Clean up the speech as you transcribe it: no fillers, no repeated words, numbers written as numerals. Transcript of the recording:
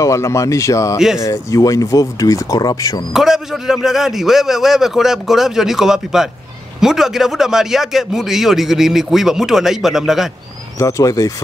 Wanamaanisha you are involved with corruption. Corruption ni namna gani? Wewe corruption iko wapi pale? Mtu akitafuta mali yake, mtu hiyo ni kuiba. Mtu anaiba namna gani? That's why they